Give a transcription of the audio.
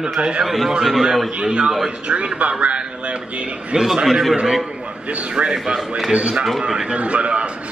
These videos really, I always dreamed about riding a Lamborghini. This is easy to make. This is rented, by the way. This is not mine. But